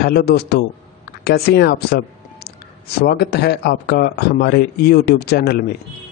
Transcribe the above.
Hello दोस्तों, कैसे हैं आप सब। स्वागत है आपका हमारे YouTube channel में।